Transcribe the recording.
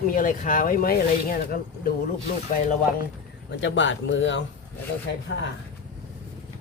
มีอะไรคาไว้ไหมอะไรอย่างเงี้ยแล้วก็ดูลูบๆไประวังมันจะบาดมือเอาแล้วต้องใช้ผ้า